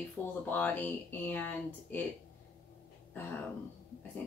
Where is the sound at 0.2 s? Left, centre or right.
Centre.